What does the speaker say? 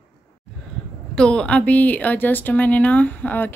तो अभी जस्ट मैंने ना।